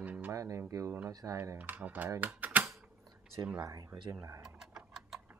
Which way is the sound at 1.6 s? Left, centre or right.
Right.